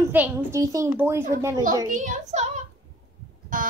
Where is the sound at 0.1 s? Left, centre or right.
Centre.